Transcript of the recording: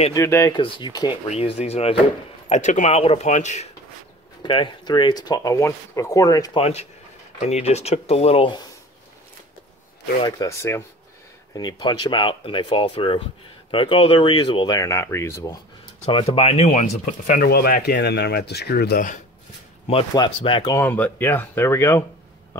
Can't do today because you can't reuse these when I do. I took them out with a punch, okay, 3/8, a 1/4 inch punch, and you just took the little, they're like this, see them? And you punch them out and they fall through. They're like, oh, they're reusable. They're not reusable. So I'm going to have to buy new ones and put the fender well back in, and then I'm going to have to screw the mud flaps back on. But yeah, there we go.